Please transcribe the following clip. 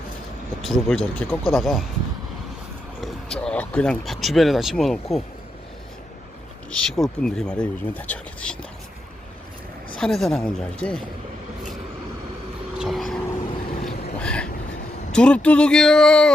두릅을 저렇게 꺾어다가 쭉 그냥 밭 주변에다 심어놓고 시골 분들이 말이야, 요즘엔 다 저렇게 드신다고. 산에서 나온 줄 알지? 저봐. 두릅 도둑이에요.